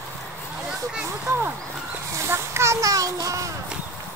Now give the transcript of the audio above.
あれドコモタワーなの？届かないね。